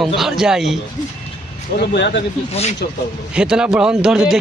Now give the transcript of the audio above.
भर जाई। इतना बड़हन दर्द।